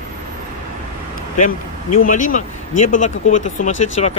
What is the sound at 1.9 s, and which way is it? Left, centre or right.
Speech, left.